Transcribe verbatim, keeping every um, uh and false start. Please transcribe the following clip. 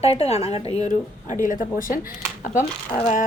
ആയിട്ട് കാണാം കേട്ടോ ഈ ഒരു അടിയിലത്തെ പോർഷൻ. അപ്പം.